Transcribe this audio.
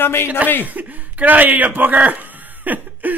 Not me, not me. Get out of here, you booger!